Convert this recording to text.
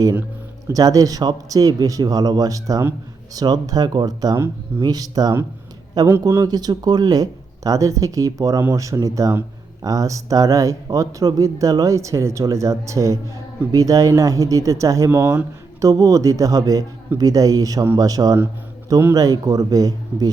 যাদের সবচেয়ে বেশি ভালোবাসতাম, শ্রদ্ধা করতাম, মিশতাম এবং কোনো কিছু করলে তাদের থেকেই পরামর্শ নিতাম, আজ তারাই অত্র বিদ্যালয় ছেড়ে চলে যাচ্ছে। বিদায় নাহি দিতে চাহে মন, তবুও দিতে হবে বিদায়ী সম্ভাষণ। তোমরাই করবে।